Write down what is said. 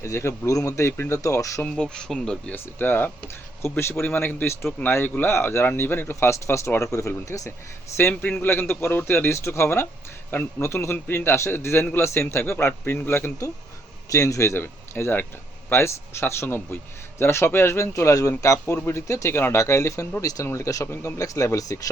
এই যে একটা ব্লুর মধ্যে এই প্রিন্টটা তো অসম্ভব সুন্দর কি আছে। এটা খুব বেশি পরিমাণে কিন্তু স্টক নাই এগুলা, যারা নেবেন একটু fast fast order করে ফেলবেন, ঠিক আছে? সেম প্রিন্টগুলো কিন্তু পরবর্তী আর রিস্টক হবে না, কারণ নতুন নতুন প্রিন্ট আসে, ডিজাইনগুলো সেম থাকবে, বাট প্রিন্টগুলো কিন্তু চেঞ্জ হয়ে যাবে। এই যে আরেকটা, প্রাইস 790। যারা শপে আসবেন চলে আসবেন কাপড় বিডিতে, ঠিকানা Dhaka Elephant Road, Eastern Mallika shopping complex, level 6।